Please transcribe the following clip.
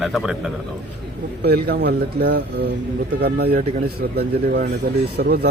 प्रयत्न करत आहोत. पहलगाम हल्ल्यातल्या मृतकांना या ठिकाणी श्रद्धांजली वाहण्यात आली. सर्व.